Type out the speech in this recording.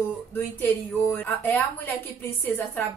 do interior, é a mulher que precisa